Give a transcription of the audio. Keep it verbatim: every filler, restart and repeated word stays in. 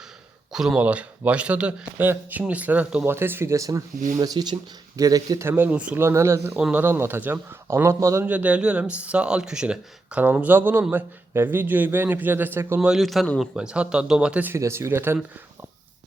Kurumalar başladı ve şimdi sizlere domates fidesinin büyümesi için gerekli temel unsurlar nelerdir onları anlatacağım. Anlatmadan önce değerli üyelerimiz sağ alt köşede kanalımıza abone olmayı ve videoyu beğenip bize destek olmayı lütfen unutmayın. Hatta domates fidesi üreten